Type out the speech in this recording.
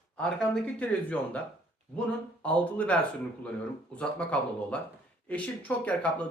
Arkamdaki televizyonda bunun altılı versiyonunu kullanıyorum. Uzatma kablolu olan. Eşim çok yer kapladığı